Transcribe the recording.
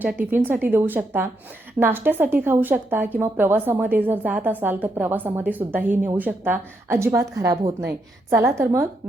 टिफिनसाठी देऊ शकता, नाश्त्यासाठी खाऊ शकता किंवा प्रवासामध्ये जर जात असाल तर प्रवासामध्ये सुद्धाही नेऊ शकता, अजिबात खराब होत नाही. चला तर मग.